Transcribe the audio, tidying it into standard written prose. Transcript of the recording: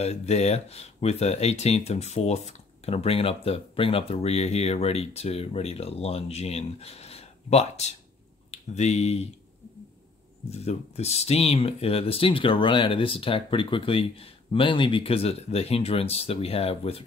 There with the 18th and 4th kind of bringing up the rear here, ready to lunge in. But the steam's going to run out of this attack pretty quickly, mainly because of the hindrance that we have with